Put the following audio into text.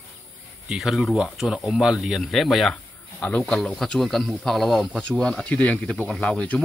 Tih kha rilruah chuan a awm a, lian hle mai a, a lo kal loh kha chuan kan hmuh phak loh a awm kha chuan a thi daih ang tih te pawh kan hlau a ni chu.